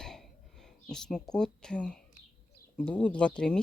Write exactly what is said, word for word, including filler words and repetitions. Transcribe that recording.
Осмокот було два-три місяці.